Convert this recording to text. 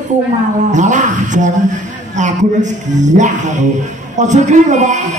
Kumala. Alah, jan aku wis giyah aku. Aja gelem lho, Pak.